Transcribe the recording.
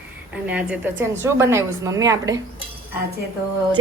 અને આજે તો છે ને શું બનાવ્યું છે મમ્મી આપણે? આજે તો?